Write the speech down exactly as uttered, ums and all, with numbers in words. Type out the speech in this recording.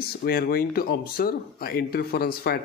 We are going to observe an interference pattern.